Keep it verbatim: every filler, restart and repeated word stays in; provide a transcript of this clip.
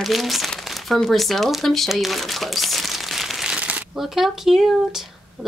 From Brazil. Let me show you when I'm close. Look how cute.